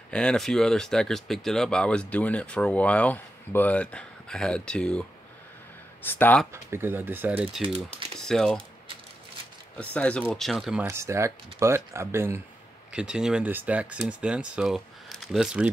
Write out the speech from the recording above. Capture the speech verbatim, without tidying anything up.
And a few other stackers picked it up. I was doing it for a while, but I had to stop because I decided to sell a sizable chunk of my stack. But I've been continuing to stack since then, so let's re.